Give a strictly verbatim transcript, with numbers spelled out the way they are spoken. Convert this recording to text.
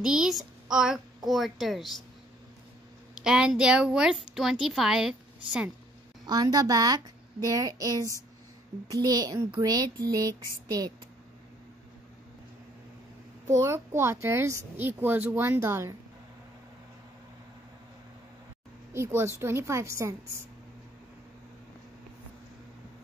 These are quarters and they're worth twenty-five cents. On the back there is Great Lakes State. Four quarters equals one dollar equals twenty-five cents.